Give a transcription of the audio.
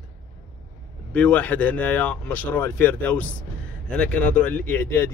B1 هنايا مشروع الفردوس. هنا كنهضروا على الإعدادي.